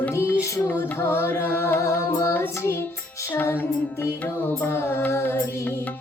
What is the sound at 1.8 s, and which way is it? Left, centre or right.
Music, left.